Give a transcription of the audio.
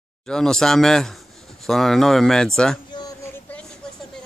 Buongiorno Summer, sono le 9:30.